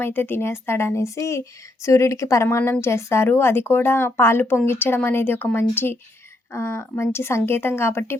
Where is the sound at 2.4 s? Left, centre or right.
Left.